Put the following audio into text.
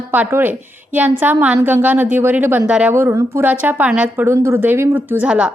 पाटोळे यांचा माणगंगा नदीवरील बंधाऱ्यावरून पुराच्या पाण्यात पडून दुर्दैवी मृत्यू झाला.